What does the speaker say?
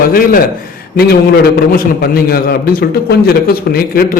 வகையில் நீங்கள் உங்களுடைய ப்ரொமோஷன் பண்ணீங்க அப்படின்னு சொல்லிட்டு கொஞ்சம் ரெக்வஸ்ட் பண்ணி கேட்டு.